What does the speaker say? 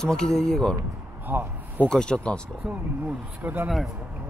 竜巻で家が崩壊しちゃったんですか？そう、もう仕方ないよ。